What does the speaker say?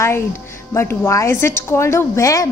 But why is it called a web?